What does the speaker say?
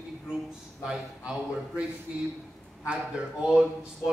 Groups like our praise team had their own small